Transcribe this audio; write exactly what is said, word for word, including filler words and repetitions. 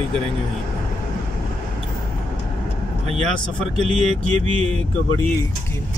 करेंगे वहीं पर। हाँ, यहाँ सफ़र के लिए एक ये भी एक बड़ी कीमती।